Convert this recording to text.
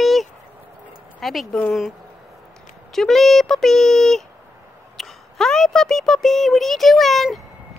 Hi, Big Boone. Jubilee, puppy. Hi, puppy, puppy. What are you doing?